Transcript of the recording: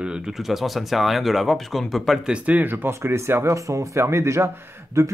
De toute façon, ça ne sert à rien de l'avoir puisqu'on ne peut pas le tester. Je pense que les serveurs sont fermés déjà depuis.